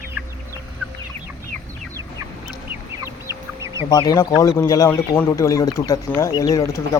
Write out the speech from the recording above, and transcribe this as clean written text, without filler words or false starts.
இப்போ பார்த்தீங்கன்னா கோழி குஞ்செல்லாம் வந்து கூண்டு விட்டு வெளியில் எடுத்து விட்டாச்சுங்க. வெளியில் எடுத்து விட்டதுக்கு.